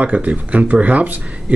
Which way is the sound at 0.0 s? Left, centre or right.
Right.